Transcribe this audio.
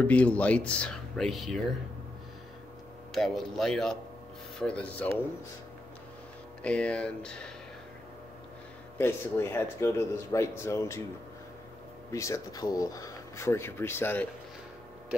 Be lights right here that would light up for the zones, and basically had to go to this right zone to reset the pool before you could reset it.